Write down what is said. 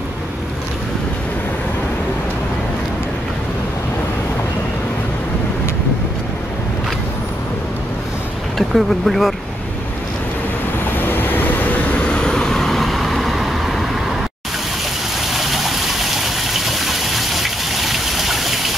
Такой вот бульвар.